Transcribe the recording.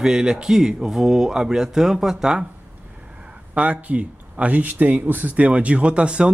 Ver ele aqui, eu vou abrir a tampa, tá? Aqui a gente tem o sistema de rotação.